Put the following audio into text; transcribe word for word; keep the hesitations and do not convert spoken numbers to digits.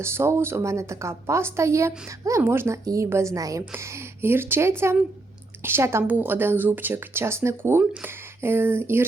Соус, у мене така паста є, але можна і без неї. Гірчиця, ще там був один зубчик часнику.